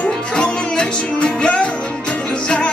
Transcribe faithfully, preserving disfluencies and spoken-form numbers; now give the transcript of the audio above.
Combination of blood and desire.